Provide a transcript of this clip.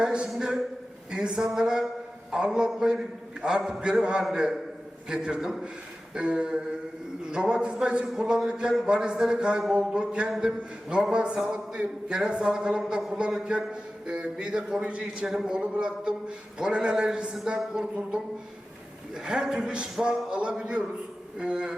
Ben şimdi insanlara anlatmayı artık görev haline getirdim. Romatizma için kullanırken varizleri kayboldu. Kendim normal sağlıklıyım. Genel sağlık alanında kullanırken mide koruyucu içerim, onu bıraktım. Polen alerjisinden kurtuldum. Her türlü şifa alabiliyoruz.